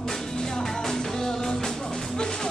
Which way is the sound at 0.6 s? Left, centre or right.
Centre.